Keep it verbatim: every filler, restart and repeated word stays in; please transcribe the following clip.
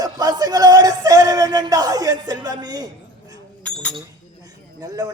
பசங்களோடு சேர வேண்டும்டா என் செல்வமே. நல்லவன்.